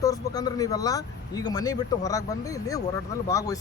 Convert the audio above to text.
ತೋರಿಸ್ಬೇಕಂದ್ರೆ ನೀವೆಲ್ಲ ಈಗ ಮನೆ ಬಿಟ್ಟು ಹೊರಗೆ ಬಂದು ಇಲ್ಲಿ ಹೋರಾಟದಲ್ಲಿ ಭಾಗವಹಿಸ್.